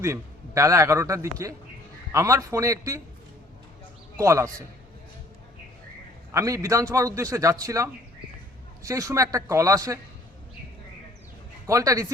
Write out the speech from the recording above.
দিন বেলা 11টার দিকে আমার ফোনে একটি কল আসে। আমি বিধানসভার উদ্দেশ্যে যাচ্ছিলাম, সেই সময় একটা কল আসে। কলটা রিসিভ।